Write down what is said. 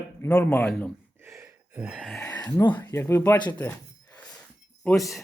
Нормально. Ну, як ви бачите, ось.